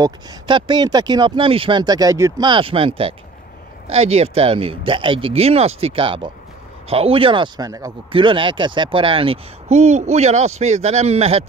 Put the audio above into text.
Tehát pénteki nap nem is mentek együtt, más mentek. Egyértelmű. De egy gimnasztikába, ha ugyanazt mennek, akkor külön el kell szeparálni. Hú, ugyanazt mész, de nem mehet.